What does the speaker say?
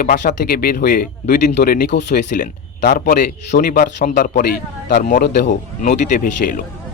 বাসা থেকে বের হয়ে 2 দিন ধরে নিখোঁজ হয়েছিলেন। তারপরে শনিবার সন্ধ্যার পরেই তার মরদেহ নদীতে ভেসে এলো।